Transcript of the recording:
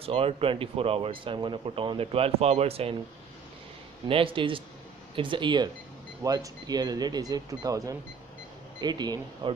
Or 24 hours. I'm gonna put on the 12 hours. And next is it's the year. What year is it? Is it 2018 or